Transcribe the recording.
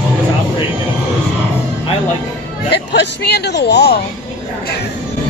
Was operating it at first. I like it. It pushed me into the wall.